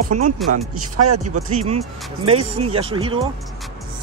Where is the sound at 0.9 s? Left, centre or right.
Right.